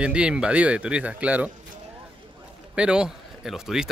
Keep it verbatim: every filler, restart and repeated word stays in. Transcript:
Hoy en día invadido de turistas, claro. Pero eh, los turistas